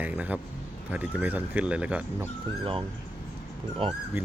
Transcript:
งนะครับพระอาทิตย์ยังไม่ทันขึ้นเลยแล้วก็นกเพิ่งร้อง เพิ่งออกบิน